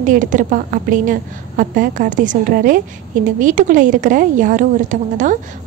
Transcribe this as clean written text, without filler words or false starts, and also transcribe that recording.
எடுத்திருப்பா அப்படின்னு. அப்போ கார்த்தி சொல்கிறாரு, இந்த வீட்டுக்குள்ளே இருக்கிற யாரோ ஒருத்தவங்க தான்.